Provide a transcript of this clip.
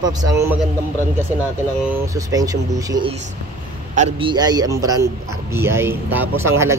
Paps, ang magandang brand kasi natin ng suspension bushing is RBI ang brand, RBI. Tapos ang halaga